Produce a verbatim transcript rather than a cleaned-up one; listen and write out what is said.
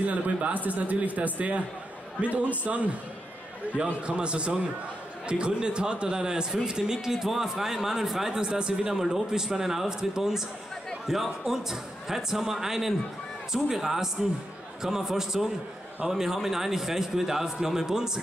Weiß das natürlich, dass der mit uns dann, ja, kann man so sagen, gegründet hat oder das fünfte Mitglied war. Frei, Manuel, freut uns, dass du wieder mal da bist bei einem Auftritt bei uns. Ja, und jetzt haben wir einen Zugerasten, kann man fast sagen, aber wir haben ihn eigentlich recht gut aufgenommen bei uns.